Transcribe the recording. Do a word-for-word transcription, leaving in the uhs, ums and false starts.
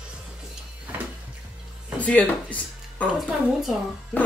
See, it's, oh. Where's my water? No.